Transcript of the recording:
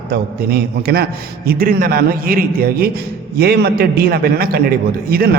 ಹೋಗ್ತೀನಿ, ಓಕೆನಾ? ಇದರಿಂದ ನಾನು ಈ ರೀತಿಯಾಗಿ ಎ ಮತ್ತು ಡಿನ ಬೆಲೆನ ಕಂಡುಹಿಡಿಬೋದು. ಇದನ್ನು.